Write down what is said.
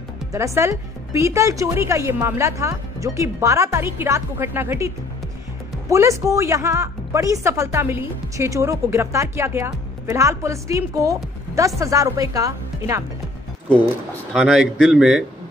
दरअसल पीतल चोरी का ये मामला था, जो कि 12 तारीख की रात को घटना घटी थी। पुलिस को यहां बड़ी सफलता मिली, 6 चोरों को गिरफ्तार किया गया। फिलहाल पुलिस टीम को 10,000 रुपए का इनाम मिला। को थाना एक दिल में।